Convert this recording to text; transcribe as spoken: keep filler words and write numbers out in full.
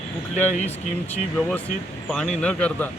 कुठल्याही स्कीमची व्यवस्थित पाहणी न करता.